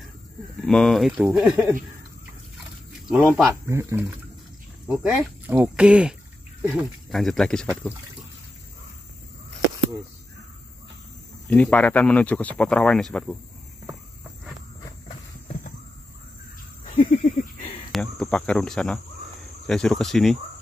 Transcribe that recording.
Itu melompat. Oke. Oke. Lanjut lagi sobatku. Ini paretan menuju ke spot rawa ini sobatku. Ya, itu pakai di sana. Saya suruh ke sini.